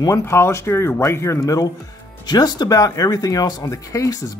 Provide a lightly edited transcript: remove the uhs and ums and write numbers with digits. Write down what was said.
One polished area right here in the middle. Just about everything else on the case is